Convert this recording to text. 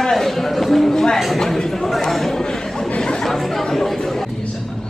Di SMA.